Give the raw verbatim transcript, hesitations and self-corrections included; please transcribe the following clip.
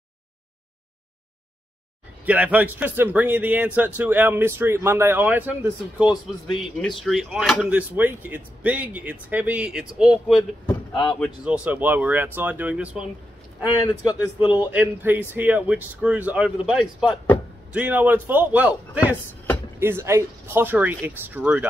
G'day folks, Tristan bringing you the answer to our Mystery Monday item. This of course was the mystery item this week. It's big, it's heavy, it's awkward, uh, which is also why we're outside doing this one. And it's got this little end piece here which screws over the base. But do you know what it's for? Well, this is a pottery extruder.